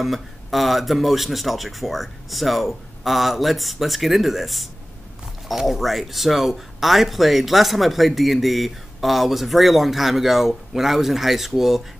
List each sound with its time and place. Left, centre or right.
0.0 s speech: centre